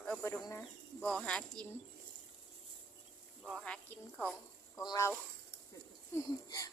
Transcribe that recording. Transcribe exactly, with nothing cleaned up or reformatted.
เออปลาดุกนะบ่อหากิน บ่อหากินของของเรา